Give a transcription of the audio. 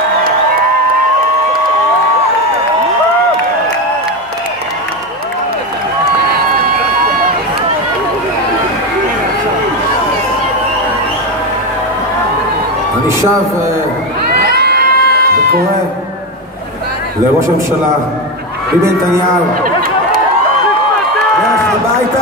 אני שב וקורא לראש הממשלה ביבי נתניהו, לך הביתה.